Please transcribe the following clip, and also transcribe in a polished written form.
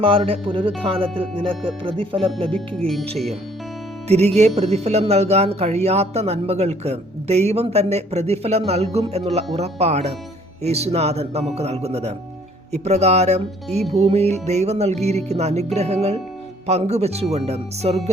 മാരുടെ പുനരുത്ഥാനത്തിൽ നിനക്ക് പ്രതിഫലം ലഭിക്കുകയും ചെയ്യും. തിരികെ പ്രതിഫലം നൽകാൻ കഴിയാത്ത നന്മകൾക്ക് ദൈവം തന്നെ പ്രതിഫലം നൽകും എന്നുള്ള ഉറപ്പാണ് യേശുനാഥൻ നമുക്ക് നൽകുന്നത്. ഇപ്രകാരം ഈ ഭൂമിയിൽ ദൈവം നൽകിയിരിക്കുന്ന അനുഗ്രഹങ്ങൾ പങ്കുവെച്ചുകൊണ്ട് സ്വർഗ